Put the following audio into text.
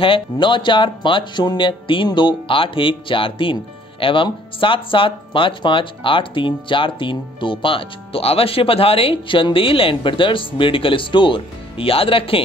है 9450328143 एवं 7755834325। तो अवश्य पधारें Chandel and brothers medical store. याद रखें।